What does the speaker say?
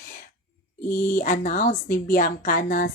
I-announce ni Bianca na.